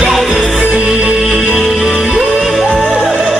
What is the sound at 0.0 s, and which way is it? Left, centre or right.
Music, centre.